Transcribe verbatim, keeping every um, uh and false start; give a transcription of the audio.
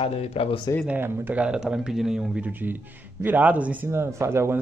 Aí pra vocês, né? Muita galera tava me pedindo aí um vídeo de viradas, ensina a fazer algumas.